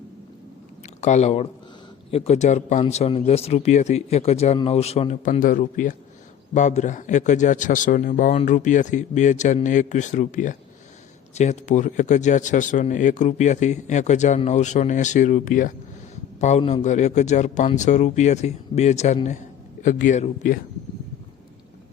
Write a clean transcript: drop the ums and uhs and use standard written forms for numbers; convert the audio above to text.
કાલાવડ 1510 રૂપિયાથી 1915 રૂપિયા. બાબરા 1652 રૂપિયાથી 2021 રૂપિયા. જેતપુર 1601 રૂપિયાથી 1980 રૂપિયા. ભાવનગર 1500 રૂપિયાથી 2011 રૂપિયા.